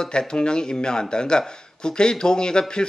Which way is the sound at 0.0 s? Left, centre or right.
Left.